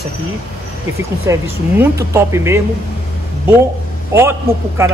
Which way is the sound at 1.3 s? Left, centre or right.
Centre.